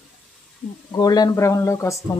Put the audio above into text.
Golden బ్రౌన్లోకి వస్తుంది.